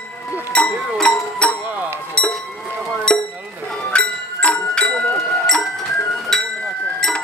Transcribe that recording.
ベロは、そう、なるんだけど。